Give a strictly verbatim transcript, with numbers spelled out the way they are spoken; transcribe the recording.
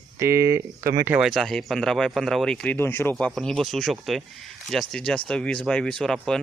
ते कमी ठेवायचं आहे. पंधरा बाय पंधरावर एकरी दोनशे रोपं आपण ही बसवू शकतो आहे. जास्तीत जास्त वीस बाय वीसवर आपण.